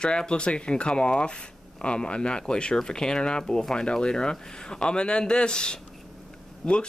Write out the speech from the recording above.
Strap looks like it can come off. I'm not quite sure if it can or not, but we'll find out later on. And then this looks